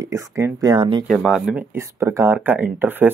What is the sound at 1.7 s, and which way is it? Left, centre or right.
Speech, right.